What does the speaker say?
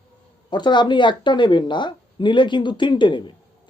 অর্থাৎ আপনি একটা নেবেন না, নিলে কিন্তু তিনটে নেবেন।